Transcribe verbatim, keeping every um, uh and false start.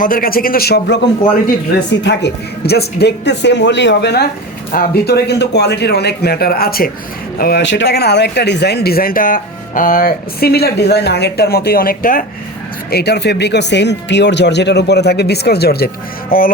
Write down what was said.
আমাদের কাছে কিন্তু সব রকম কোয়ালিটির ড্রেসই থাকে, জাস্ট দেখতে সেম হলেই হবে না, আহ, ভিতরে কিন্তু কোয়ালিটির অনেক ম্যাটার আছে। আহ, সেটা এখানে আরও একটা ডিজাইন, ডিজাইনটা সিমিলার ডিজাইন আগেরটার মতোই অনেকটা। এটার ফেব্রিকও সেম, পিওর জর্জেটের উপরে থাকবে, viscose georgette all.